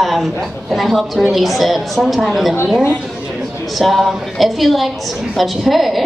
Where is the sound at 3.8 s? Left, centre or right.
Centre.